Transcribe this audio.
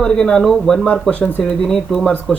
ವರೆಗೆ ನಾನು 1 mark questions ಹೇಳಿದ್ದೀನಿ, 2 ಮಾರ್ಕ್ಸ್.